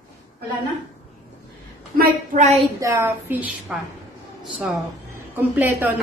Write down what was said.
Wala na. May fried fish pa. So, kompleto.